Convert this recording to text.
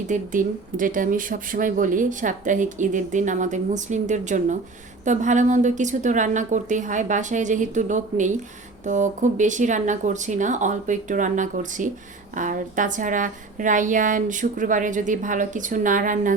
ঈদের দিন, যেটা আমি সবসময় বলি, সাপ্তাহিক ঈদের দিন আমাদের মুসলিমদের জন্য। তো ভালো মন্দ কিছু তো রান্না করতেই হয়। বাসায় যেহেতু লোক নেই, তো খুব বেশি রান্না করছি না, অল্প একটু রান্না করছি। আর তাছাড়া রাইয়ান শুক্রবারে যদি ভালো কিছু না রান্না